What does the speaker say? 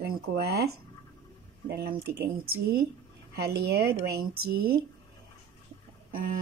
Lengkuas dalam 3 inci, halia 2 inci.